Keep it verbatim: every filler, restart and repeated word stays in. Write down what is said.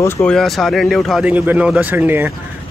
उसको यहाँ सारे अंडे उठा देंगे क्योंकि नौ दस अंडे हैं।